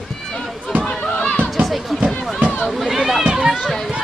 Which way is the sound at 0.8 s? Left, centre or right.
Left.